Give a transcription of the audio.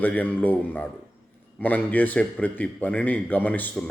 హృదయంలో ఉన్నాడు. మనం చేసే ప్రతి పనిని గమనిస్తున్నాడు.